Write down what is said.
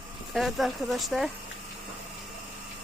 Evet arkadaşlar.